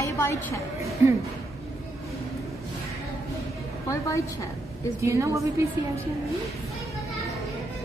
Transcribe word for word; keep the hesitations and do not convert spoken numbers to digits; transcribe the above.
Bye bye chat. Bye bye chat is Do you know what B B C actually means?